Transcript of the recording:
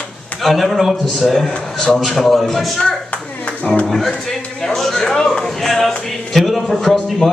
I never know what to say, so I'm just gonna like, I don't know. Give it up for Crusty Mike.